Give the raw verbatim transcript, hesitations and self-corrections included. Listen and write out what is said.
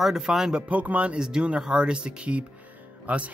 Hard to find, but Pokémon is doing their hardest to keep us